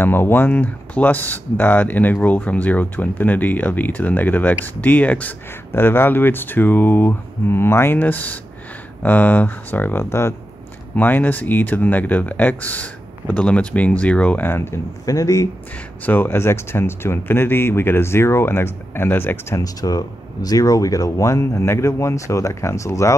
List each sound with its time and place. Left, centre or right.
0.0 s speech: left
11.0 s speech: left
14.4 s speech: left
15.0 s speech: left
16.1 s speech: left
19.5 s speech: left